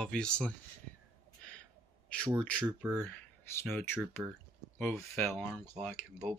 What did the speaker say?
Obviously. Shoretrooper, Snowtrooper, Boba Fett Alarm Clock, and Boba.